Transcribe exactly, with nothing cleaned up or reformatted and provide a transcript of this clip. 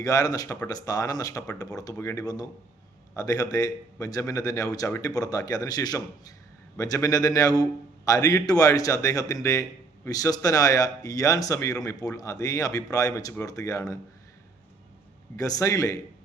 അധികാരം നഷ്ടപ്പെട്ട്, സ്ഥാനം നഷ്ടപ്പെട്ട് പുറത്തു പോകേണ്ടി വന്നു. അദ്ദേഹത്തെ ബെഞ്ചമിൻ നെതന്യാഹു ചവിട്ടി പുറത്താക്കി. അതിനുശേഷം ബെഞ്ചമിൻ നെതന്യാഹു അരിയിട്ട് വാഴിച്ച അദ്ദേഹത്തിന്റെ വിശ്വസ്തനായ ഇയാൻ സമീറും ഇപ്പോൾ അതേ അഭിപ്രായം വെച്ച് പുലർത്തുകയാണ്. ഗസയിലെ